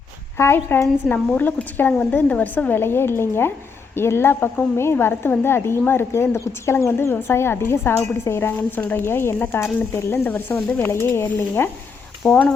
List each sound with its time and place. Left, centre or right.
0.3 s a woman's voice: left
1.4 s a woman's voice: left
12.3 s a woman's voice: centre